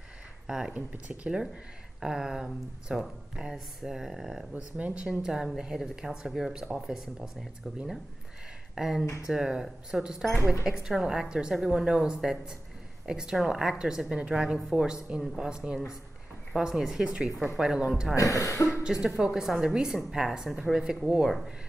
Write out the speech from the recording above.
In particular. So, as was mentioned, I'm the head of the Council of Europe's office in Bosnia and Herzegovina. And so to start with external actors, everyone knows that external actors have been a driving force in Bosnia's history for quite a long time. But just to focus on the recent past and the horrific war.